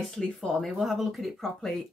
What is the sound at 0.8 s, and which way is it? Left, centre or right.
Speech, centre.